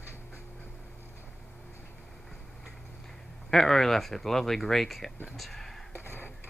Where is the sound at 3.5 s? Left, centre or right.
Centre.